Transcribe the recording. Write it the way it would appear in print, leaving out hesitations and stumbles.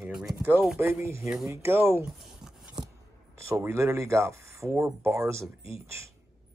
Here we go, baby. Here we go. So we literally got 4 bars of each.